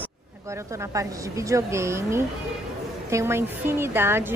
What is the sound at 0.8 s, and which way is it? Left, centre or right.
A woman's voice, centre.